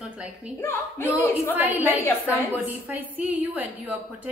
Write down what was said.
Not like me. No, maybe it's not No, if I like maybe your friends. Somebody, if I see you and you are potential.